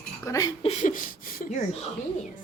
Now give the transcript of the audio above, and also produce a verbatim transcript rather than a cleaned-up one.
그래. You're a genius.